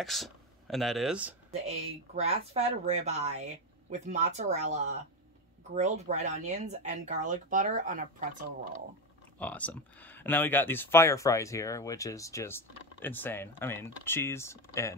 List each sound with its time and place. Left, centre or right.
0.0 s speech: centre
1.7 s speech: centre
9.4 s speech: centre